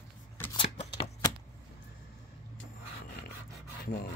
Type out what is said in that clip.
Come on.